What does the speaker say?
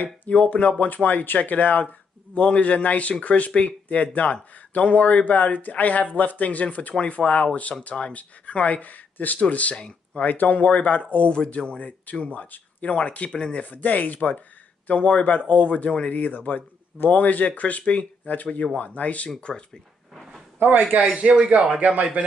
You open up once in a while, you check it out. Long as they're nice and crispy, they're done. Don't worry about it. I have left things in for 24 hours sometimes, right? They're still the same, right? Don't worry about overdoing it too much. You don't want to keep it in there for days, but don't worry about overdoing it either. But long as they're crispy, that's what you want. Nice and crispy. All right, guys, here we go. I got my banana.